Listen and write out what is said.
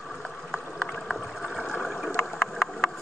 (no speech)